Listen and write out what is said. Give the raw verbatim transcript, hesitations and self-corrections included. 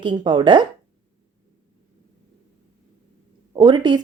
Baking powder, ஒரு tea.